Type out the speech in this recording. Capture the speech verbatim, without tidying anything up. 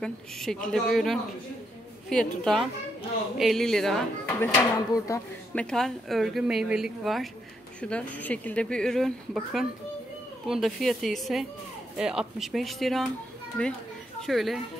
Bakın şu şekilde bir ürün. Fiyatı da elli lira. Ve hemen burada metal örgü meyvelik var. Şu da şu şekilde bir ürün. Bakın. Bunun da fiyatı ise altmış beş lira. Ve şöyle.